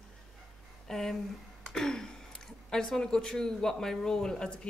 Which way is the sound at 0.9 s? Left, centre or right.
Centre.